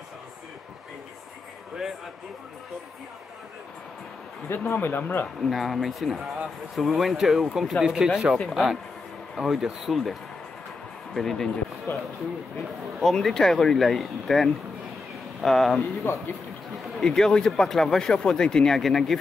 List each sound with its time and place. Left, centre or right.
4.5 s speech: left
5.4 s speech: centre
11.1 s speech: centre
11.9 s speech: left
13.0 s speech: centre
17.0 s speech: centre